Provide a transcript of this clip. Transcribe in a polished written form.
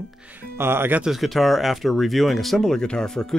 I got this guitar after reviewing a similar guitar for